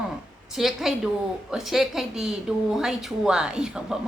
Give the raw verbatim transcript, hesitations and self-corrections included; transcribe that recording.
เช็คให้ดูเช็คให้ดีดูให้ชัวร์ อย่างประมาณ